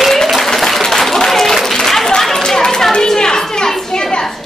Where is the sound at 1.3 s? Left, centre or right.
Centre.